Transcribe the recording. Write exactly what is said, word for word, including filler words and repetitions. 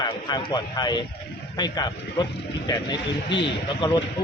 ทางปลอดภัยให้กับรถอีแตนในพื้นที่แล้วก็รถ